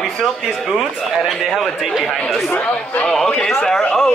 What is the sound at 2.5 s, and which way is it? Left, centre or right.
Speech, left.